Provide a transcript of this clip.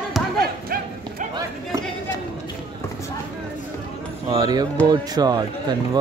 और ये boat shot convert.